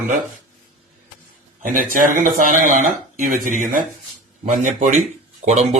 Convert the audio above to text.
ഉണ്ട്. അതിന്റെ ചേർക്കേണ്ട സാധനങ്ങളാണ് ഈ വെച്ചിരിക്കുന്നത്. മഞ്ഞപ്പൊടി, കുടംപുളി.